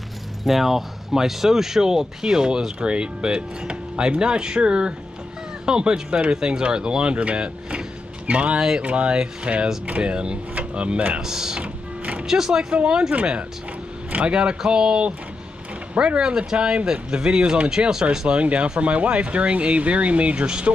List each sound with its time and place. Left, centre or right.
0.4 s speech: centre; by 8.5 s right
8.5 s speech: centre
8.8 s speech: right
11.1 s speech: centre
11.6 s music: right
12.3 s speech: centre